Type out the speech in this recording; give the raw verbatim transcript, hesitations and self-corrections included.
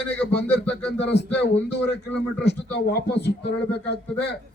ಈಗ ಬಂದಿರತಕ್ಕಂಥ ರಸ್ತೆ ಒಂದೂವರೆ ಕಿಲೋಮೀಟರ್ ಅಷ್ಟು ತಾವು ವಾಪಸ್ ತೆರಳಬೇಕಾಗ್ತದೆ.